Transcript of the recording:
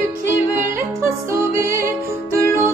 Qui veulent être sauvés de l'eau.